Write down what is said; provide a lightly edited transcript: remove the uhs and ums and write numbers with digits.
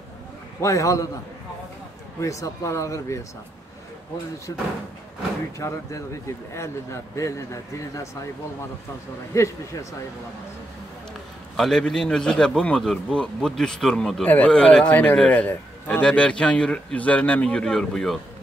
Vay halına. Bu hesaplar ağır bir hesap. Onun için Hünkâr'ın dediği gibi eline, beline, diline sahip olmadıktan sonra hiçbir şeye sahip olamazsın. Aleviliğin özü de bu mudur? Bu düstur mudur? Evet, bu öğretim midir? aynen öyledir. Edeb erkan üzerine mi yürüyor bu yol?